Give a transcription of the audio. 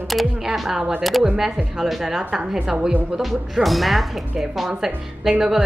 Dating app 啊，或者都會 message 下女仔啦，但係就會用好多好 dramatic 嘅方式，令到個女